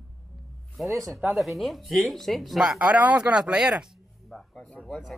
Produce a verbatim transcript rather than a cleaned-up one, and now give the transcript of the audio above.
¿Qué dicen? ¿Están definidos? Sí. Sí. Va, ahora vamos con las playeras. Va, con su bolsa.